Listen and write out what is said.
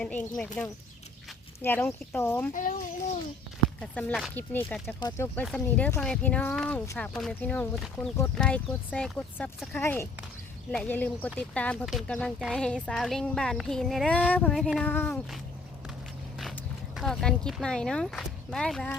นั่นเองพ่อแม่พี่น้อง อย่าลงขี้ตม ก็สำหรับคลิปนี้ก็จะขอจบไว้ส่ำนี้เด้อพ่อแม่พี่น้องฝากพ่อแม่พี่น้องทุกคนกดไลค์กดแชร์กด Subscribe และอย่าลืมกดติดตามเพื่อเป็นกำลังใจให้สาวเล้งบ้านพีนเด้อพ่อแม่พี่น้อง พบกันคลิปใหม่เนาะบ๊ายบาย